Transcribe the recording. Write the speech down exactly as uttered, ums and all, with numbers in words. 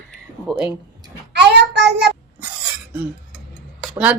Buing. Ayaw pala. Mm. Pangag.